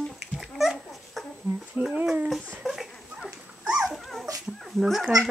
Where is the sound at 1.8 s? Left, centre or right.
Centre.